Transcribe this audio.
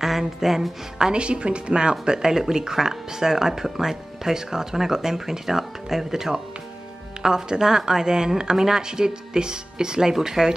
And then I initially printed them out, but they look really crap, so I put my postcards, when I got them printed up, over the top. After that, I actually did this, it's labelled fairy